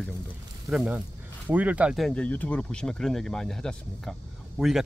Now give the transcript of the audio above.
정도. 그러면 오이를 딸 때 이제 유튜브를 보시면 그런 얘기 많이 하지 않습니까? 오이가.